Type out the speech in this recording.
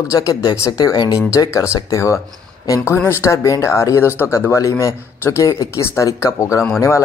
जाके देख सकते हो एंड एंजॉय कर सकते हो। And Kohinoor star band आ रही है दोस्तों कदवाली में, जो कि 21 तारीख का प्रोग्राम होने वाला।